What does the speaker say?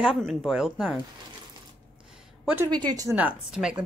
They haven't been boiled, no. What did we do to the nuts to make them